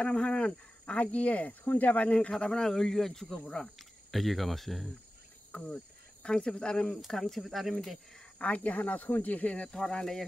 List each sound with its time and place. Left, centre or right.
0.0 s speech: centre
3.7 s speech: centre
5.5 s speech: centre
8.4 s speech: left
9.7 s speech: centre